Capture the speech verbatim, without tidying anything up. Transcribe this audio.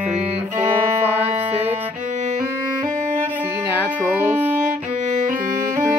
Three, four, five, six. C natural. Two, three.